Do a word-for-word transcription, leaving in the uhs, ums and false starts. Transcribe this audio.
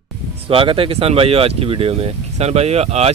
स्वागत है किसान भाइयों आज की वीडियो में। किसान भाइयों आज।